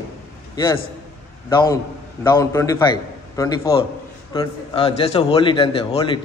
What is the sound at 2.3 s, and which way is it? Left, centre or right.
A man's voice, centre.